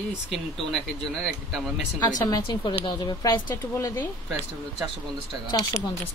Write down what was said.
Skin tone এক একজনের এক একটা আমরা ম্যাচিং করে। আচ্ছা, ম্যাচিং করে দেওয়া যাবে। প্রাইসটা একটু বলে দিই। প্রাইসটা হলো 450 টাকা। 450।